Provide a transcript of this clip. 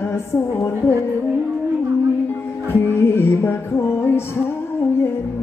ซ่อนเร้น พี่มาคอยเช้าเย็น